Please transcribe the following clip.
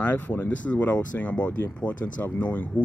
iPhone. And this is what I was saying about the importance of knowing who